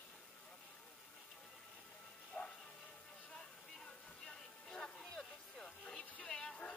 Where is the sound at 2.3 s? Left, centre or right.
Left.